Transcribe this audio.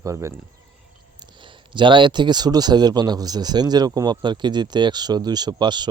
পারবেন। যারা এর থেকে ছোটো সাইজের পোনা খুঁজতেছেন, যেরকম আপনার কেজিতে 100, 200, 500,